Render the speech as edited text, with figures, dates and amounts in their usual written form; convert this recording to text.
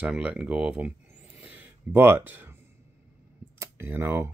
Time letting go of them. But, you know,